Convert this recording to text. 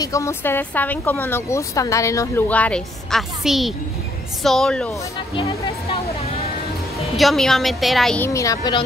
Y como ustedes saben cómo nos gusta andar en los lugares, así, solo. Bueno, aquí es el restaurante. Yo me iba a meter ahí, mira, pero